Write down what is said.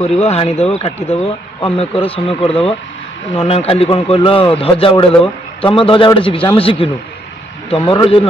କରିବ, ହାଣିଦେବ, କାଟିଦେବ, ଅମେ କର ସମୟ କରିଦେବ। ନନା କାଲି କ'ଣ କହିଲ, ଧ୍ୱଜା ଉଡ଼େଇଦେବ। ତମେ ଧ୍ୱଜା ଉଡ଼େଇ ଶିଖିଛ, ଆମେ ଶିଖିନୁ। ତମର ଯଦି।